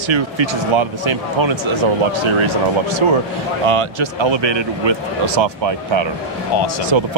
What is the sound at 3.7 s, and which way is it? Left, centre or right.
Speech, right.